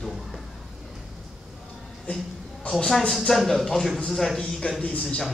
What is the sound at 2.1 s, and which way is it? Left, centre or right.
Speech, left.